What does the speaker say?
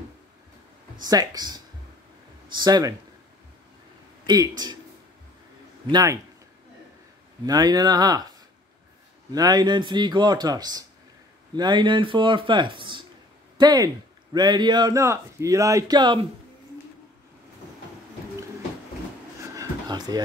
6, 7, 8, 9, 9.5, 9 3/4, 9 4/5, 10. Ready or not, here I come. Hearty.